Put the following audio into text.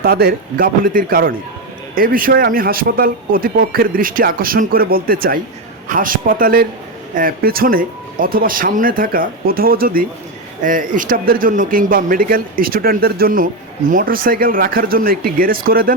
তাদের গাফিলতির কারণে। এ বিষয়ে আমি হাসপাতাল কর্তৃপক্ষের দৃষ্টি আকর্ষণ করে বলতে চাই, হাসপাতালের পেছনে অথবা সামনে থাকা কোথাও যদি স্টাফদের জন্য কিংবা মেডিকেল স্টুডেন্টদের জন্য মোটরসাইকেল রাখার জন্য একটি গ্যারেজ করে দেন।